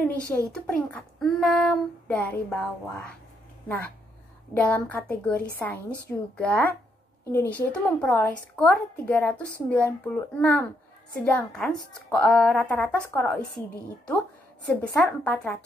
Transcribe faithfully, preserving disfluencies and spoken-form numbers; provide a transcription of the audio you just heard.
Indonesia itu peringkat enam dari bawah. Nah, dalam kategori sains juga Indonesia itu memperoleh skor tiga ratus sembilan puluh enam, sedangkan rata-rata skor O E C D itu sebesar empat ratus.